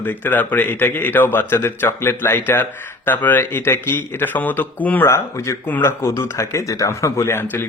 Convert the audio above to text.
দেখতে। তারপরে এটা কি, এটাও বাচ্চাদের চকলেট লাইটার। তারপরে এটা কি, এটা সম্ভবত কুমড়া, ওই যে কুমড়া কদু থাকে যেটা আমরা বলি আঞ্চলিক।